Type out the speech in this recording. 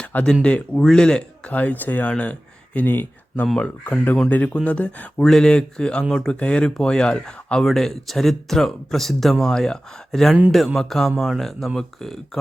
അതിന്റെ ഉള്ളിലെ കാഴ്ചയാണ് ഇനി നമ്മൾ കണ്ടുകൊണ്ടിരിക്കുന്നത്. ഉള്ളിലേക്ക് അങ്ങോട്ട് കയറിപ്പോയാൽ അവിടെ ചരിത്ര പ്രസിദ്ധമായ രണ്ട് മഖാമാണ് നമുക്ക്.